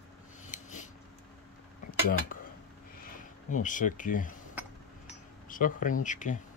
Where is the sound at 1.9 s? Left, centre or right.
Centre.